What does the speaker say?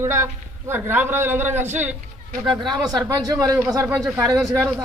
కూడా మరి గ్రామ ప్రజలందరం కలిసి ఒక గ్రామ సర్పంచ్ మరియు ఉప సర్పంచ్ కార్యదర్శి గారు.